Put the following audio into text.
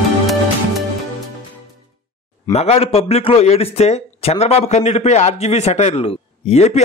మగాడు పబ్లిక్లో ఏడిస్తే చంద్రబాబు కన్నీటిపై ఆర్జీవీ సెటైర్లు. ఏపీ.